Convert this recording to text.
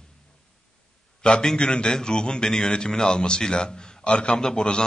Rabbin gününde ruhun beni yönetimine almasıyla arkamda borazan.